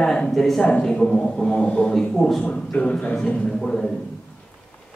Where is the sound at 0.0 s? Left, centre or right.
Centre.